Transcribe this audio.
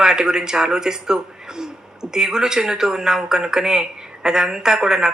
వాటి గురించి ఆలోచిస్తూ దిగులు చెందుతూ ఉన్నావు కనుకనే అదంతా కూడా.